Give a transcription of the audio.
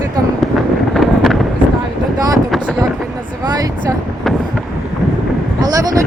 Там, не знаю, додаток чи як він називається. Але воно